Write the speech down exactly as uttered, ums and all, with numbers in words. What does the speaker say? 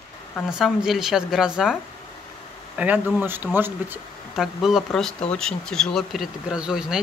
А на самом деле сейчас гроза. Я думаю, что, может быть, так было просто очень тяжело перед грозой, знаете.